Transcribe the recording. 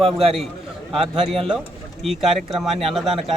బాబు గారి ఆధ్వర్యంలో ఈ కార్యక్రమాన్ని అన్నదాన.